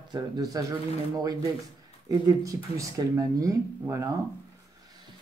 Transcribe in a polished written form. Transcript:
De sa jolie Memorydex et des petits plus qu'elle m'a mis, voilà.